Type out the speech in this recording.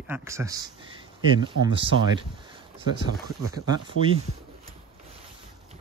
Access in on the side. So let's have a quick look at that for you.